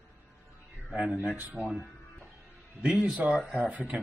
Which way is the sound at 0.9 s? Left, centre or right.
Right.